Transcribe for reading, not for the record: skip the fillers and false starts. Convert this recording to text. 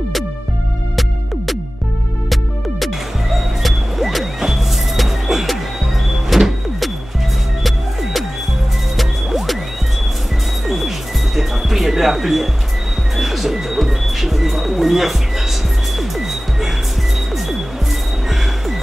Take a play there, play. So she don't even own your face.